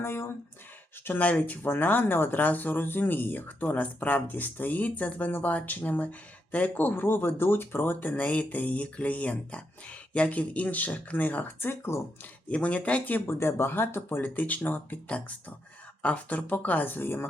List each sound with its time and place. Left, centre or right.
0.0 s a sound: left
1.0 s speech: left
12.5 s speech: centre
13.2 s speech: left